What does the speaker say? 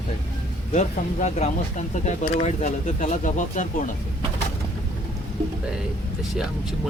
जर समजा ग्रामस्थांचं काय बरं वाईट झालं तर त्याला जबाबदार कोण असेल? नाही, तशी आमची.